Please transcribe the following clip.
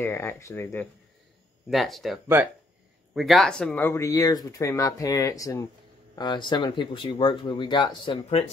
Actually, that stuff. But we got some over the years between my parents and some of the people she works with. We got some.